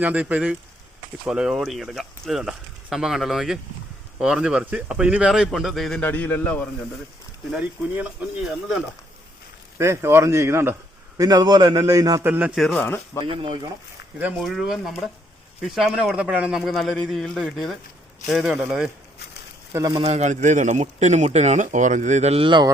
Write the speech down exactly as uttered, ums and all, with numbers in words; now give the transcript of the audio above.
ഞാൻ ദേ ഇപ്പം ഇത് ഈ കൊലയോട് ഇങ്ങനെ എടുക്കാം. ഇത് കണ്ടോ, സംഭവം കണ്ടല്ലോ, നോക്കി, ഓറഞ്ച് പറിച്ച്. അപ്പോൾ ഇനി വേറെ ഇപ്പോൾ ഉണ്ട്. ദേ ഇതിന്റെ അടിയിലെല്ലാം ഓറഞ്ച് ഉണ്ട്. പിന്നെ ഈ കുനിയണം കുനിഞ്ഞ് എന്നത് കണ്ടോ, ഏ ഓറഞ്ച് ഇരിക്കുന്നുണ്ടോ. പിന്നെ അതുപോലെ തന്നെ എല്ലാം ഇതിനകത്തെല്ലാം ചെറുതാണ്. ഇങ്ങനെ നോക്കിക്കോണം. ഇതേ മുഴുവൻ നമ്മുടെ ഫിഷാമിനെ കൊടുത്തപ്പോഴാണ് നമുക്ക് നല്ല രീതിയിൽ ഈൽഡ് കിട്ടിയത്. ഏത് കണ്ടല്ലോ, ദേ ഇതെല്ലാം വന്നാൽ കാണിച്ചത്. ഇതുണ്ടോ, മുട്ടിന് മുട്ടിനാണ് ഓറഞ്ച്. ഇതെല്ലാം.